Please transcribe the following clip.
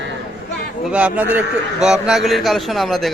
তবে আপনাদের একটু বকনাগুলির কালেকশন আমরা।